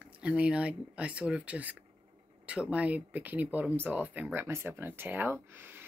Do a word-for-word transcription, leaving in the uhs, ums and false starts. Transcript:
And then I, I sort of just took my bikini bottoms off and wrapped myself in a towel.